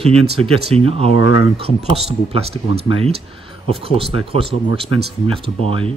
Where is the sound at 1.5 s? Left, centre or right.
Right.